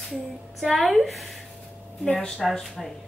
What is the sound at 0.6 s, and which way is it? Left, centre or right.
Speech, centre.